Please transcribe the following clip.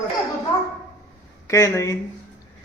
कहीं नहीं।